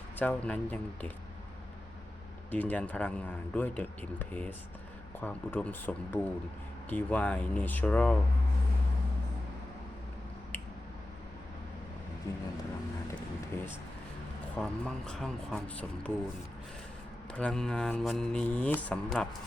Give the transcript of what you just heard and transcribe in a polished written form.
เจ้านั้นยังเด็ก ยืนยันพลังงานด้วย The Empress ความอุดมสมบูรณ์ Divine Natural ยืนยันพลังงาน The Empress ความมั่งคั่งความสมบูรณ์ พลังงานวันนี้สำหรับ